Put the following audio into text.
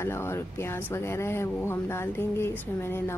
और प्याज वगैरह है वो हम डाल देंगे। इसमें मैंने।